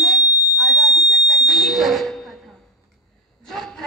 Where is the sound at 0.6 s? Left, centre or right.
Centre.